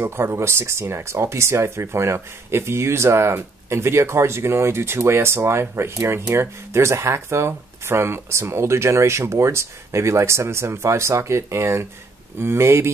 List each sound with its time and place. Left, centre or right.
0.0 s speech: right